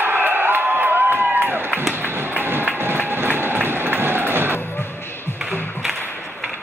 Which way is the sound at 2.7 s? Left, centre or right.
Right.